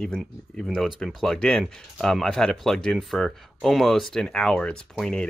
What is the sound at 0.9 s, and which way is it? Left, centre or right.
Speech, centre.